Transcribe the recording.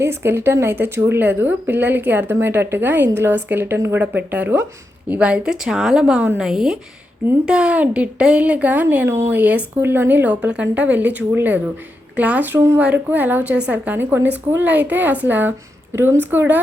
Skeleton అయితే చూడలేదు. పిల్లలకి అర్థమయ్యేటట్టుగా ఇందులో స్కెలిటన్ కూడా పెట్టారు. ఇవైతే చాలా బాగున్నాయి. ఇంత డీటెయిల్గా నేను ఏ స్కూల్లోని లోపలికంటా వెళ్ళి చూడలేదు. క్లాస్ రూమ్ వరకు అలౌ చేశారు, కానీ కొన్ని స్కూల్లో అయితే అసలు రూమ్స్ కూడా.